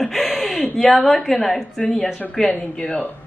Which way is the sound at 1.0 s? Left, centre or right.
Centre.